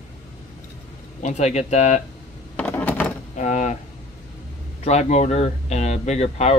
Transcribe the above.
Once I get that drive motor and a bigger power